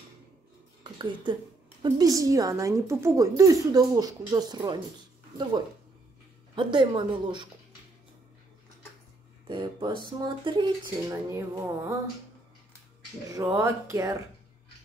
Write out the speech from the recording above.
Какая-то обезьяна, а не попугай. Дай сюда ложку, засранец. Давай. Отдай маме ложку. Ты посмотрите на него, а. Джокер.